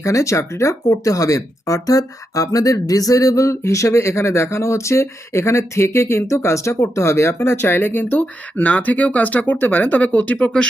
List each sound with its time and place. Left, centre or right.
0.0 s speech: left; by 10.7 s centre